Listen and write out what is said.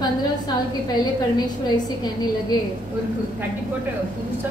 15 साल के पहले परमेश्वर ऐसे कहने लगे। ஒரு கட்டி போட்ட புதுசா.